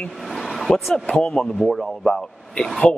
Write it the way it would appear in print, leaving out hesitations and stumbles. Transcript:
What's that poem on the board all about? A poem.